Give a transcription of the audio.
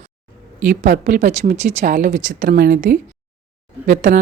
ఈ పర్పుల్ పచ్చిమిర్చి చాలా విచిత్రమైనది. విత్తనాలు.